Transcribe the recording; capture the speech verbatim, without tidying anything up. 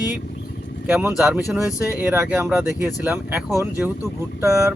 কেমন জার্মিনেশন হয়েছে এর আগে আমরা দেখিয়েছিলাম। এখন যেহেতু ভুট্টার